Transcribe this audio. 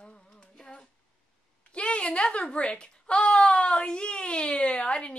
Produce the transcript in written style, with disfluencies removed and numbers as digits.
Yay, another brick! Oh, yeah! I didn't